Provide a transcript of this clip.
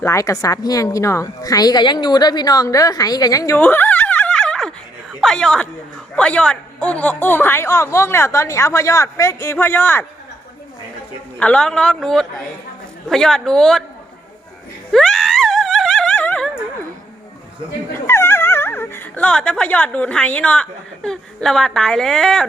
หลายกษัตริย์แฮงพี่น้อง ไหก็ยังอยู่เด้อพี่น้องเด้อ ไหก็ยังอยู่ พ่อยอด พ่อยอดอุ้มไหอ้อมวงแล้วตอนนี้ เอาพ่อยอดเป๊กอีกพ่อยอด อ่ะ ลองดูด พ่อยอดดูด รอแต่พ่อยอดดูดไหเนาะ แล้วว่าตายแล้ว